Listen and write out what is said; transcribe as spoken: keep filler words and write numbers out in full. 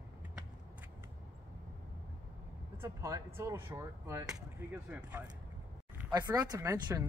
It's a putt. It's a little short, but it gives me a putt. I forgot to mention.